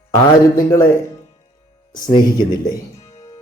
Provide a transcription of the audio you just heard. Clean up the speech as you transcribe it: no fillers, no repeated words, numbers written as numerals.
ആരും നിങ്ങളെ സ്നേഹിക്കുന്നില്ലേ?